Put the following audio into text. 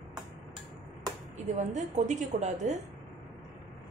இது வந்து கொதிக்கக்கூடாது.